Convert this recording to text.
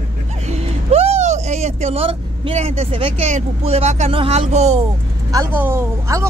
Ey, este olor, mire, gente, se ve que el pupú de vaca no es algo.